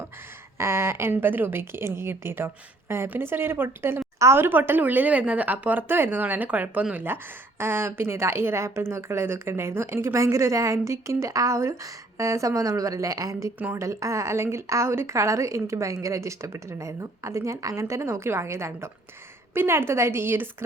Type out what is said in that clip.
80 രൂപയ്ക്ക് എനിക്ക് കിട്ടി കേട്ടോ. പിന്നെ ചെറിയൊരു പൊട്ടൽ, ആ ഒരു പൊട്ടൽ ഉള്ളിൽ വരുന്നത് പുറത്ത് വരുന്നതുകൊണ്ട് തന്നെ കുഴപ്പമൊന്നുമില്ല. പിന്നെ ഇതാ ഈ ഒരു ആപ്പിൾ നോക്കുള്ള ഇതൊക്കെ ഉണ്ടായിരുന്നു. എനിക്ക് ഭയങ്കര ഒരു ആൻറ്റിക്കിന്റെ ആ ഒരു സംഭവം നമ്മൾ പറയില്ലേ, ആൻറ്റിക് മോഡൽ അല്ലെങ്കിൽ ആ ഒരു കളറ് എനിക്ക് ഭയങ്കരമായിട്ട് ഇഷ്ടപ്പെട്ടിട്ടുണ്ടായിരുന്നു. അത് ഞാൻ അങ്ങനെ തന്നെ നോക്കി വാങ്ങിയതാണ് കേട്ടോ. പിന്നെ അടുത്തതായിട്ട് ഈ ഒരു